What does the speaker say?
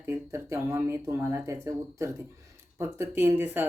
तर तेव्हा मी तुम्हाला त्याचं उत्तर देईन. फक्त 3 दिवसा.